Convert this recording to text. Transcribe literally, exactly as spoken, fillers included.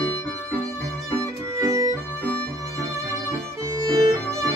(no speech)